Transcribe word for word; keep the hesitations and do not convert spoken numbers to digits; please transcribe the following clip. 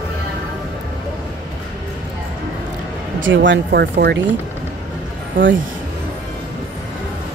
Do one four forty. Oy.